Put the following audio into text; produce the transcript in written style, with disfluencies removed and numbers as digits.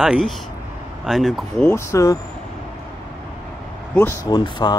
Gleich eine große Busrundfahrt.